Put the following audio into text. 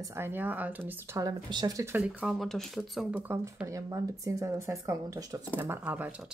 Ist ein Jahr alt und ist total damit beschäftigt, weil die kaum Unterstützung bekommt von ihrem Mann, beziehungsweise das heißt kaum Unterstützung, der Mann arbeitet.